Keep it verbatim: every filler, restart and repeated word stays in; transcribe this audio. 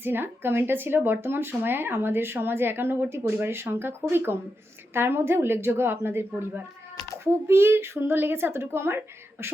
না, কমেন্টটা ছিল, বর্তমান সময়ে আমাদের সমাজে একান্নবর্তী পরিবারের সংখ্যা খুবই কম, তার মধ্যে উল্লেখযোগ্য আপনাদের পরিবার। খুবই সুন্দর লেগেছে এতটুকু আমার।